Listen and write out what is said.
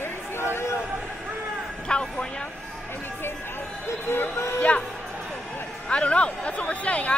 California. And he came out here? Yeah. For what? I don't know. That's what we're saying.